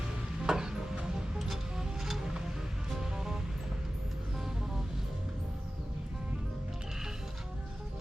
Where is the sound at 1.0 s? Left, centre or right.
Centre.